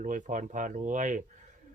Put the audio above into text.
รวยพรพารวย